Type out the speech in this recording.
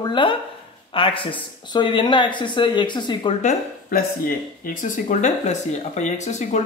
உள்ள axis. So இது என்ன axis? X is equal to plus a, x is equal to plus a. அப்போ x is equal.